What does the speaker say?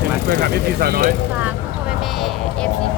แฟนคลับ FC สาวน้อย ฝากพ่อแม่แม่ FC